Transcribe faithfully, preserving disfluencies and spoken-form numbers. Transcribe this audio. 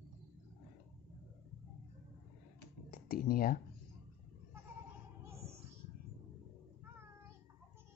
Titik ini ya.